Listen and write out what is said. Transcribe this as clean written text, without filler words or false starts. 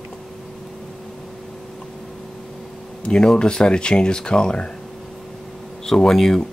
You notice that it changes color. So when you